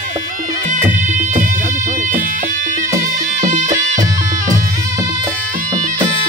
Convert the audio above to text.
Raju.